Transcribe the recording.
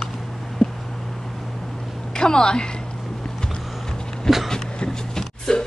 Come on. So.